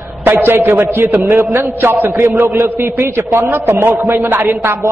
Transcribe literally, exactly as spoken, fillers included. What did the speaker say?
បច្ចេកវិទ្យាទំនើបហ្នឹង ចប់សង្គ្រាមលោកលើកទីពីរ ជប៉ុនប្រមូលក្មេងមកដាក់រៀនតាមវត្ត។